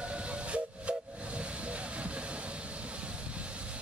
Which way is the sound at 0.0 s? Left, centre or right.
Right.